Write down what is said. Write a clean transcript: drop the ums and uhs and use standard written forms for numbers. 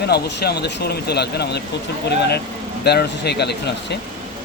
অবশ্যই আমাদের শোরুমে চলে আসবেন, আমাদের প্রচুর পরিমাণের বেনারসি শাড়ি কালেকশন আসছে।